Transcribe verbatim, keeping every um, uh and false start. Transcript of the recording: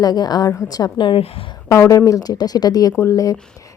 লাগে। আর হচ্ছে আপনার পাউডার মিল্ক যেটা, সেটা দিয়ে করলে।